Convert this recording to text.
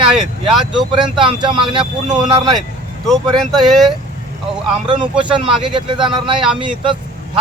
आहेत. या जोपर्यंत आमच्या मागण्या पूर्ण होणार नाहीत तोपर्यंत हे आमरण उपोषण मागे घेतले जाणार नाही. आम्ही इथंच.